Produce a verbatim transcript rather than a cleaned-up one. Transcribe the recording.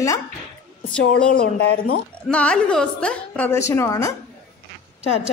എല്ലാം സ്റ്റോളുകളുണ്ടായിരുന്നു. നാല് ദിവസത്തെ പ്രദർശനമാണ്. ടാറ്റ.